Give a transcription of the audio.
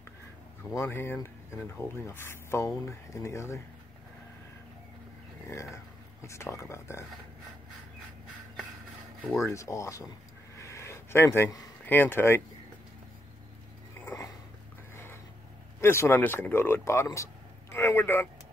With one hand and then holding a phone in the other. Yeah, let's talk about that. The word is awesome. Same thing, hand tight. This one I'm just going to go to it bottoms. And we're done.